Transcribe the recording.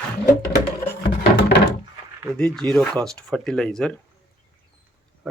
ఇది zero cost fertiliser.